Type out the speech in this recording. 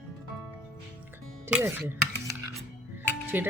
ঠিক আছে, সেটা।